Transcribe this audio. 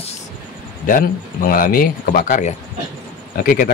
dan mengalami kebakar ya. Oke, kita